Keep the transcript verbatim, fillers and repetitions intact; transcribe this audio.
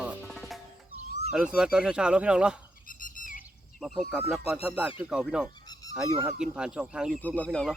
อรุณสวัสดิ์ตอนเช้าๆเนาะพี่น้องเนาะ มาพบกับนักกรทับดาดคือเก่าพี่น้อง หาอยู่หากินผ่านช่องทาง YouTube เนาะพี่น้องเนาะ